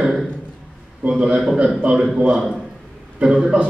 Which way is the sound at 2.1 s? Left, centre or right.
Centre.